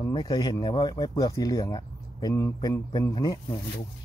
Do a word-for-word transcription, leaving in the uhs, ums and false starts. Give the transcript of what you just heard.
มันไม่เคยเห็นไงว่าไว้เปลือกสีเหลืองอ่ะเป็นเป็นเป็นพันนี้เนี่ยดู